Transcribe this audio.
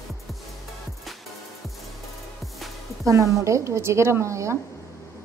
ഇപ്പം നമ്മുടെ രുചികരമായ